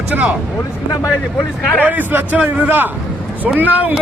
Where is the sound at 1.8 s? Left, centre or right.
Right.